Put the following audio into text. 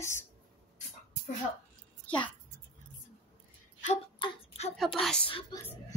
For help. Yeah. Help us. Help us. Help us.